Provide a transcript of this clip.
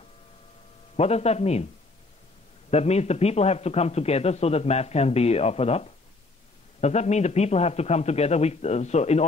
What does that mean? That means the people have to come together so that Mass can be offered up? Does that mean the people have to come together so in